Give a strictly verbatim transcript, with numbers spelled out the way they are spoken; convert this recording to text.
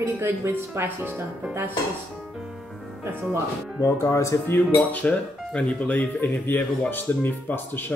Pretty good with spicy stuff, but that's just, that's a lot. Well guys, if you watch it and you believe, and if you ever watch the Mythbuster show,